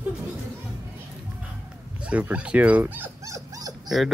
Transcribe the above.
Super cute. You're